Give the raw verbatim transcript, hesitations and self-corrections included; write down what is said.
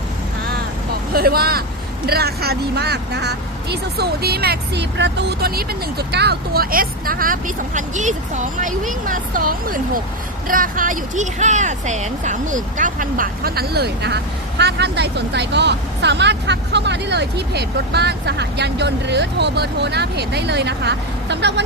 อ่าบอกเลยว่าราคาดีมากนะคะ Isuzu D-Max สี่ ประตูตัวนี้เป็น หนึ่งจุดเก้า ตัว S นะคะ ปี สองพันยี่สิบสอง ไมล์วิ่งมา สองหมื่นหกพัน ราคาอยู่ที่ ห้าแสนสามหมื่นเก้าพัน บาทเท่านั้นเลยนะคะ ถ้าท่านใดสนใจก็สามารถทักเข้ามาได้เลยที่เพจรถบ้านสหยานยนต์หรือโทรเบอร์โทรหน้าเพจได้เลยนะคะสำหรับวัน